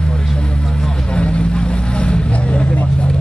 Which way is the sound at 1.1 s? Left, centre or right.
Left.